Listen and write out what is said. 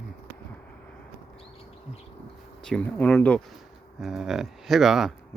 지금 오늘도 해가